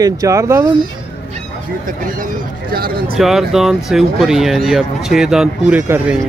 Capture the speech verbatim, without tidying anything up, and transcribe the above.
चार दांत? जी, तकरीबन चार दांत। चार दांत से ऊपर ही हैं जी, अब छः दांत पूरे कर रही हैं।